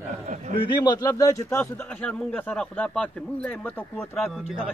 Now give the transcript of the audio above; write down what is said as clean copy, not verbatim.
نو دې مطلب دا چې تاسو دغه شان مونږ سره خدای پاک ته مونږ له همت او قوت راکړو چې دغه.